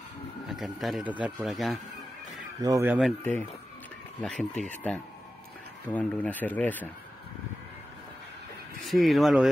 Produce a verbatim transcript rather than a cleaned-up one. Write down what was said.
A cantar y tocar por acá. Y obviamente la gente que está tomando una cerveza. Sí, lo malo de